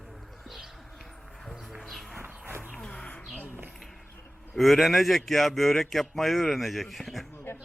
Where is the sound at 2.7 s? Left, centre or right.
Centre.